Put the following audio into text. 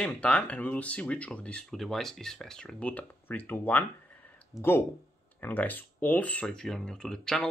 Same time, and we will see which of these two devices is faster at boot up. 3, 2, 1, go! And guys, also if you are new to the channel,